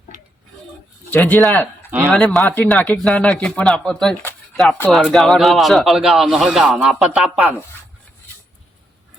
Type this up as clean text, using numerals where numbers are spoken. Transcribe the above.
જંજીલાલ, એવાને માટી નાખી કે ના નાખી, પણ આપણે તો તાપ તો હળગાવાનો જ છે. હળગાવાનો, હળગાવાનો, આપણે તાપવાનો.